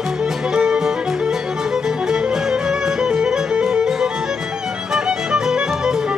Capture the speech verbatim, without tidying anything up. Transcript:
(no speech)